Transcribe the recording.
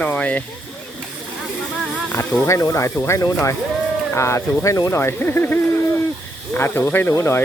หน่อย ถูให้หนูหน่อย ถูให้หนูหน่อย ถูให้หนูหน่อย ถูให้หนูหน่อย